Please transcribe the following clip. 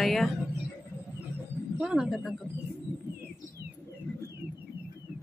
Ya. Wah, nggak ketangkep.